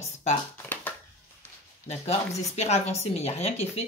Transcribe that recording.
Pas. D'accord? Vous espérez avancer, mais il n'y a rien qui est fait.